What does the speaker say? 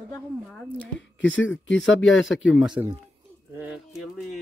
Arrumado, né? Que sabiá é esse aqui, Marcelinho? É aquele.